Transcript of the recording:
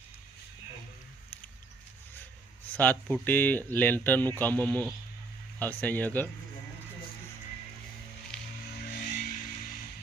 7 ફૂટે લેન્ટરનું કામ આવશે અહીંયા આગળ.